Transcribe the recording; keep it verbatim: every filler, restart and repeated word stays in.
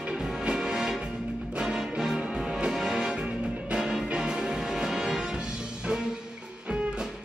(no speech)